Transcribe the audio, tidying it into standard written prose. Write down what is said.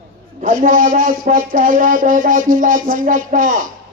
धन्यवादास्पद कार्य बेळगाव जिल्हा संघटना.